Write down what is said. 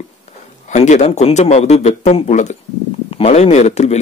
அங்கேதான் கொஞ்சமாவது வெப்பம் உள்ளது. மழை நேரத்தில்.